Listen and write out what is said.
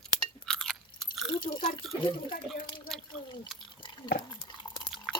उठून काढते, उठून काढते.